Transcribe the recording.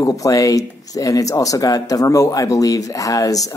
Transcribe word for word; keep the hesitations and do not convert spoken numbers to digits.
Google Play, and it's also got the remote, I believe, has